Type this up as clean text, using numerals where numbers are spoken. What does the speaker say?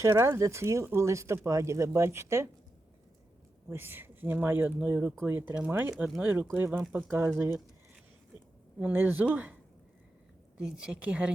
Раз зацвів у листопаді, ви бачите? Ось знімаю одною рукою, тримаю, одною рукою вам показую. Внизу, дивіться, які гарні.